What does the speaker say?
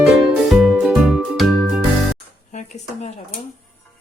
Herkese merhaba.